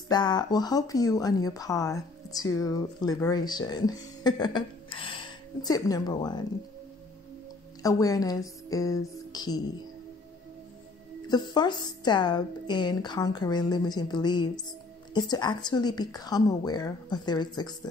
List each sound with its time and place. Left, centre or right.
0.1 s speech: centre
7.8 s speech: centre
11.2 s speech: centre